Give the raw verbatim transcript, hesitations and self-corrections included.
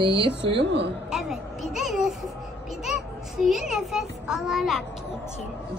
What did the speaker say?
Neyi? Suyu mu? Evet, bir de nefes, bir de suyu nefes alarak için.